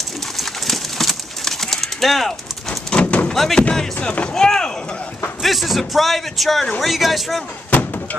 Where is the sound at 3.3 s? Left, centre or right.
Centre.